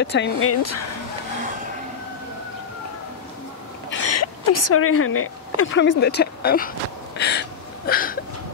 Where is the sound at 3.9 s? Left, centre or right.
Left.